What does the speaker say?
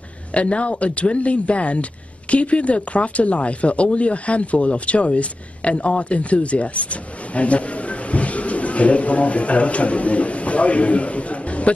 Are now a dwindling band, keeping their craft alive for only a handful of tourists and art enthusiasts. But